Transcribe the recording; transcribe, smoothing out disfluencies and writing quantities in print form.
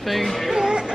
Thing.